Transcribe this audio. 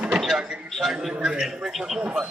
Mekanı müsaitse görüştürmeye çalışıyorum ama.